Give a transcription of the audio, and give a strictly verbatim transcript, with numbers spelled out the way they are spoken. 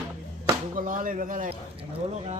กูก็ล้อเล่นไปก็เลยหนูลูกนะ